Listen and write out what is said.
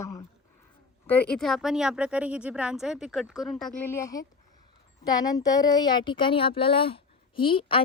तर इथे आपण या प्रकारे ही जी ब्रांच आहे ती कट करून टाकलेली आहे. त्यानंतर या ठिकाणी आपल्याला ही.